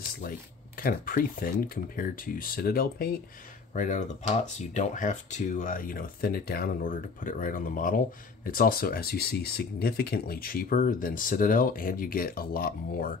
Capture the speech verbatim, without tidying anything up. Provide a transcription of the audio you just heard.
Like kind of pre-thinned compared to Citadel paint right out of the pot, so you don't have to uh, you know, thin it down in order to put it right on the model. It's also, as you see, significantly cheaper than Citadel, and you get a lot more.